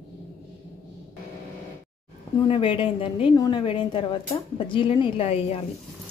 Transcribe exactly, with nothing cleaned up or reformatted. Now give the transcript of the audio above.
నూనె వేడైందండి. నూనె వేడైన తర్వాత బజ్జీలను ఇలా వేయాలి.